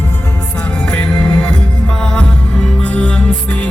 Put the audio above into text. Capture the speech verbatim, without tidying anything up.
สร้างเป็นพื้นบ้านเมืองศรี